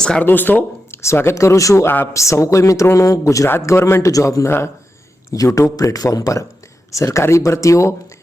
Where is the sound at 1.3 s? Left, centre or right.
Left.